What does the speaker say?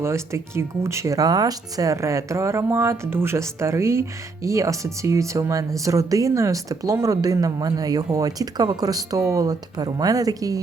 Ось такий Gucci Rush, це ретро-аромат, дуже старий і асоціюється у мене з родиною, з теплом родини. У мене його тітка використовувала, тепер у мене такий.